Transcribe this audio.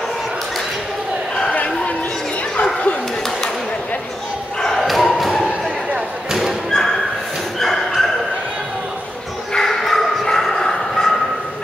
Jag hann igenom tunneln eller?